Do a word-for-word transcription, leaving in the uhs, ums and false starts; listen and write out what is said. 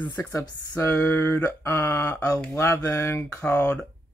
Six episode uh, eleven called.